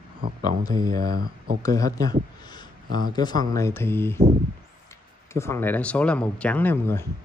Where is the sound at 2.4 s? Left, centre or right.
Centre.